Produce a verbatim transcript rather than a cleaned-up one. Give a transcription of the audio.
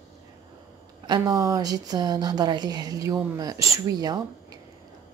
أنا جيت نهضر عليه اليوم شوية.